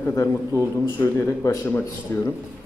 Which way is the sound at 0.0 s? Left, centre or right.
Left.